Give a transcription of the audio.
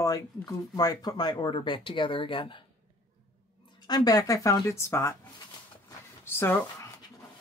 I put my order back together again. I'm back. I found its spot. So